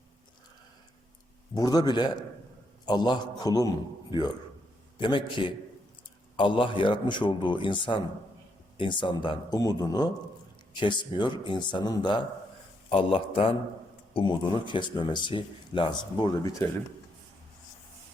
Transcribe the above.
Burada bile Allah kulum diyor. Demek ki Allah yaratmış olduğu insandan umudunu kesmiyor. İnsanın da Allah'tan umudunu kesmemesi lazım. Burada bitirelim.